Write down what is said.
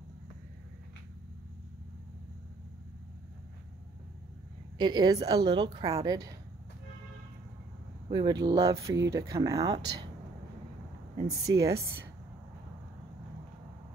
It is a little crowded. We would love for you to come out and see us.